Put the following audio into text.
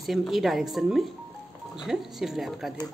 इसे हम ई डायरेक्शन में जो है सिर्फ रैप कर देते।